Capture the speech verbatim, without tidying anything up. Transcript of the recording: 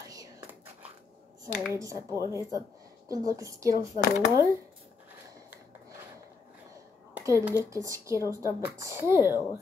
Sorry, I just had bored hands up. Good look at Skittles number one. Good look at Skittles number two.